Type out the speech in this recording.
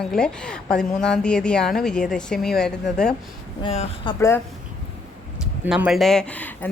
13-ാം തീയതിയാണ് വിജയദശമി വരുന്നത്. അപ്പോൾ നമ്മളുടെ.